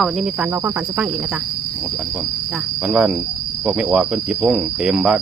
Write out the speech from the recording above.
นิมิตฝันเว้าความฝันสู่ฟังอีกนะจ๊ะ โอ้ สิอ่านความ จ้ะ ฝันว่าพวกแม่ออกเพิ่นติดธงเต็มวัด